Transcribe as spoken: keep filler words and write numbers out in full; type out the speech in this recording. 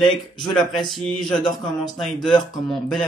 Je l'apprécie, j'adore comment Snyder, comment Ben.